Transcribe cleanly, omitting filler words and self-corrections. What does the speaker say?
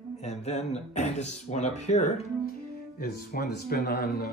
And then this one up here is one that's been on